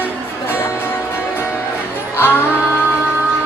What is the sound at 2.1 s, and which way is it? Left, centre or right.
Music, left.